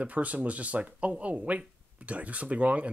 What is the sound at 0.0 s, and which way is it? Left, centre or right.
Speech, right.